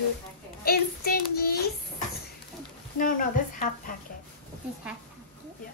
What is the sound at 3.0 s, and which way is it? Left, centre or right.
Child singing, left.